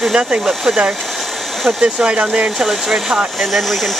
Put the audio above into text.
Do nothing but put this right on there until it's red hot, and then we can